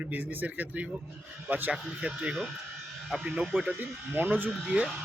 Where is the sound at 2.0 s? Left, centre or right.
Right.